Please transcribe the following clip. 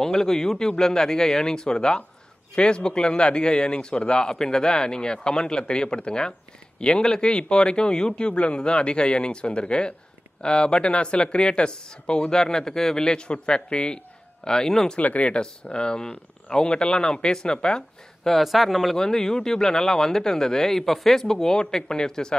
உங்களுக்கு யூடியூப்லேருந்து அதிக ஏர்னிங்ஸ் வருதா, ஃபேஸ்புக்லேருந்து அதிக ஏர்னிங்ஸ் வருதா அப்படின்றத நீங்கள் கமெண்ட்டில் தெரியப்படுத்துங்க. எங்களுக்கு இப்போ வரைக்கும் யூடியூப்லேருந்து தான் அதிக ஏர்னிங்ஸ் வந்திருக்கு. பட் நான் சில கிரியேட்டர்ஸ், இப்போ உதாரணத்துக்கு village food factory, இன்னும் சில கிரியேட்டர்ஸ், அவங்ககிட்டலாம் நான் பேசினப்ப, சார் நம்மளுக்கு வந்து யூடியூப்பில் நல்லா வந்துட்டு இருந்தது, இப்போ ஃபேஸ்புக் ஓவர்டேக் பண்ணிருச்சு சார்.